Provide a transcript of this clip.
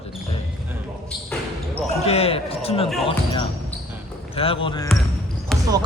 되는데 그게 붙으면 뭐가 좋냐? 대학원은 coursework.